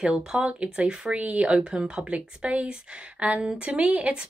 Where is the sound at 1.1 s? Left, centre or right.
Right.